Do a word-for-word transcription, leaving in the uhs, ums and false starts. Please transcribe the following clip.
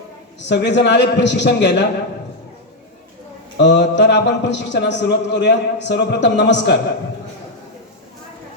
सगळेजण आलेत प्रशिक्षण घ्यायला? अ, तर आपण प्रशिक्षणास सुरुवात करूया. सर्वप्रथम नमस्कार.